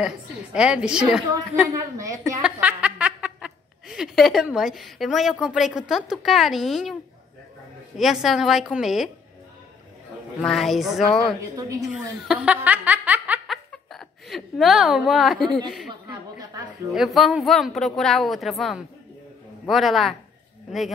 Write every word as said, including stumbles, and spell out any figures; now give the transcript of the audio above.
É, bichinho. Não gosto não é nada, não é ter a carne. É, mãe. Mãe, eu comprei com tanto carinho. E essa não vai comer. Mas, ó. Eu tô de remoendo só um Não, mãe. Eu vamos, vamos procurar outra, vamos. Bora lá. Negão.